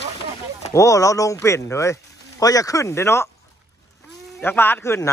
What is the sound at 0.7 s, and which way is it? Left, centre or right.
Speech, centre.